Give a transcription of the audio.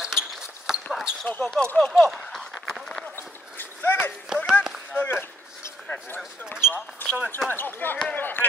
Go, go, go, go, go. Save it. Still good? Still good. Still in, still in.